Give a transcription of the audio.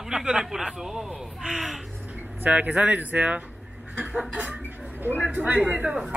우리가 낼 뻔했어. 자, 계산해 주세요. 오늘 종신이도.